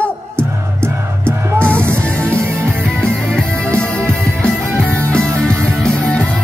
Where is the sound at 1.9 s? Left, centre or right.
Centre.